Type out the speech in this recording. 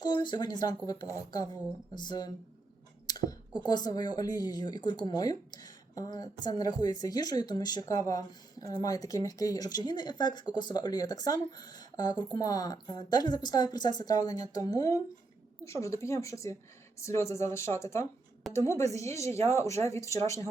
Сьогодні зранку випила каву з кокосовою олією і куркумою. Це не рахується їжею, тому що кава має такий м'який жовчогінний ефект, кокосова олія так само. Куркума теж не запускає процеси травлення, тому, ну що вже доп'ємо, що ці сльози залишати, та? Тому без їжі я вже від вчорашнього.